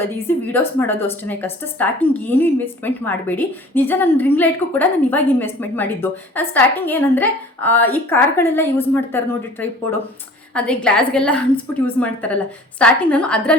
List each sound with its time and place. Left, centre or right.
0.0 s a woman's voice: centre